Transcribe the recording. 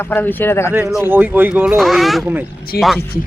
বিষয়টা আরে হলো ওইগুলো ওই রকমই। ছি ছি ছি।